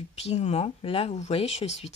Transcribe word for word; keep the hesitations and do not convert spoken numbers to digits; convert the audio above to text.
Pigment. Là, vous voyez, je suis